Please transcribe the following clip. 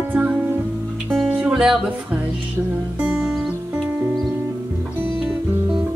Sur l'herbe fraîche.